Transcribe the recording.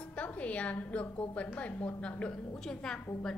Stock thì được cố vấn bởi một đội ngũ chuyên gia cố vấn.